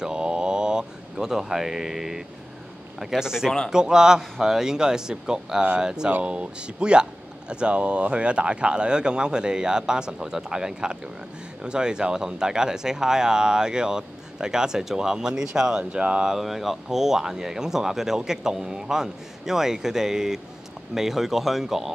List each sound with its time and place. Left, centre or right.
0.0 s a sound: centre
3.0 s speech: centre
16.3 s speech: centre